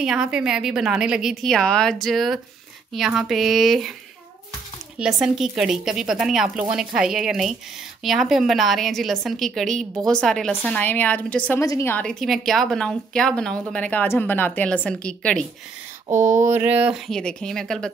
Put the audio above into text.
यहाँ पे मैं भी बनाने लगी थी आज यहाँ पे लहसुन की कढ़ी। कभी पता नहीं आप लोगों ने खाई है या नहीं। यहाँ पे हम बना रहे हैं जी लहसुन की कढ़ी। बहुत सारे लहसुन आए हुए हैं। आज मुझे समझ नहीं आ रही थी मैं क्या बनाऊँ क्या बनाऊँ, तो मैंने कहा आज हम बनाते हैं लहसुन की कढ़ी। और ये देखें, मैं कल।